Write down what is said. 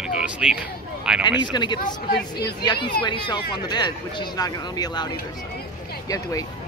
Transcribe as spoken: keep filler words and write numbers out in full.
Gonna go to sleep. I know. And he's gonna get this, his, his yucky, sweaty self on the bed, which he's not gonna be allowed either. So you have to wait.